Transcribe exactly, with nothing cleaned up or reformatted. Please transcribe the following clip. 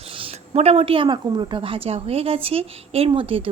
মোটামুটি আমার কুমড়োটা ভাজা হয়ে গেছে। এর মধ্যে।